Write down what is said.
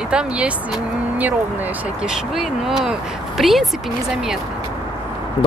И там есть неровные всякие швы, но в принципе незаметно.